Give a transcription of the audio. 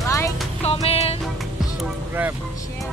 Like, comment, subscribe, share.